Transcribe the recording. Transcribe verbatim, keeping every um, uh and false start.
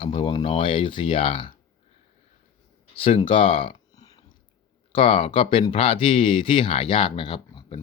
อำเภอวังน้อยอยุธยา ซึ่งก็ ก็ก็เป็นพระที่ที่หายากนะครับเป็น